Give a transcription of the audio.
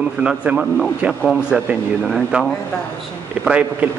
No final de semana não tinha como ser atendido, né? Então, Verdade. E para ir porque ele